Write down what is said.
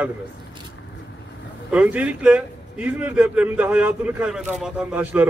Geldiniz. Öncelikle İzmir depreminde hayatını kaybeden vatandaşlarımıza